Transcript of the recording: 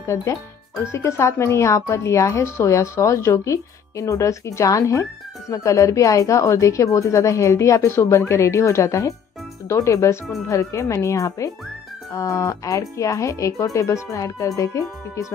कर दिया। और इसी के साथ मैंने यहाँ पर लिया है सोया सॉस, जो कि ये नूडल्स की जान है। इसमें कलर भी आएगा और देखिए बहुत ही ज़्यादा हेल्दी यहाँ पे सूप बन के रेडी हो जाता है। तो 2 टेबलस्पून भर के मैंने यहाँ पे ऐड किया है। एक और टेबलस्पून ऐड कर देंगे क्योंकि इसमें।